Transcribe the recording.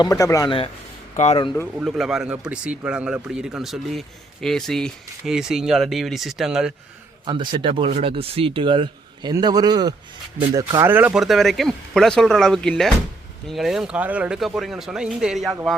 கம்ஃபர்டபுளான கார் உண்டு. உள்ளுக்குள்ளே பாருங்கள் எப்படி சீட் வளங்கள் எப்படி இருக்குன்னு சொல்லி. ஏசி இங்கே டிவிடி சிஸ்டங்கள், அந்த செட்டப்புகள் கிடக்கு, சீட்டுகள். எந்த ஒரு இந்த கார்களை பொறுத்த வரைக்கும் புல சொல்கிற அளவுக்கு இல்லை. நீங்கள் எதுவும் கார்கள் எடுக்க போகிறீங்கன்னு சொன்னால் இந்த ஏரியாவுக்கு வாங்க.